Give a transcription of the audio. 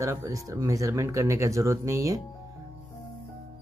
तरफ मेजरमेंट करने का ज़रूरत नहीं है।